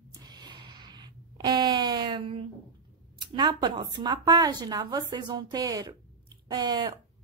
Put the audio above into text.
Na próxima página, vocês vão ter